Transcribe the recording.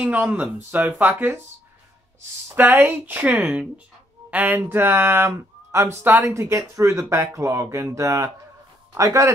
On them. So fuckers, stay tuned, and I'm starting to get through the backlog, and I gotta